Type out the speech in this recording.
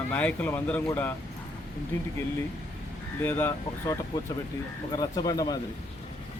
నాయకులం అందరం కూడా ఇంటింటికి వెళ్ళి లేదా ఒక చోట కూర్చోబెట్టి ఒక రచ్చబండ మాదిరి.